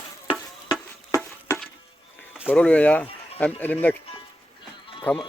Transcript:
Zor oluyor ya. Hem elimde.